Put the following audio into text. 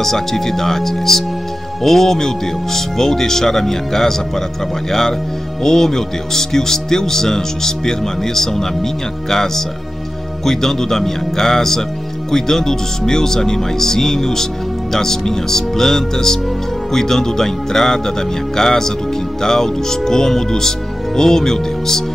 Atividades. Oh, meu Deus, vou deixar a minha casa para trabalhar. Oh, meu Deus, que os teus anjos permaneçam na minha casa, cuidando da minha casa, cuidando dos meus animaizinhos, das minhas plantas, cuidando da entrada da minha casa, do quintal, dos cômodos. Oh, meu Deus,